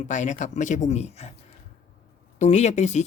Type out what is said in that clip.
ไปนะครับ ไม่ใช่พรุ่งนี้ ตรงนี้ยังเป็นสี